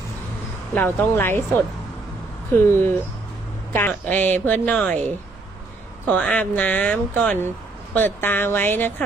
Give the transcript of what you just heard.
เราต้องไลฟ์สด คือ การเพื่อนหน่อย ขออาบน้ำก่อนเปิดตาไว้นะคะ